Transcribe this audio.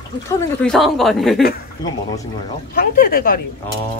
못하는 게 더 이상한 거 아니에요? 이건 뭐 넣으신 거예요? 황태 대가리. 아.